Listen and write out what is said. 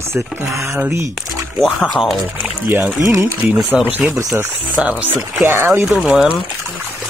Sekali. Wow, yang ini dinosaurusnya besar sekali teman-teman.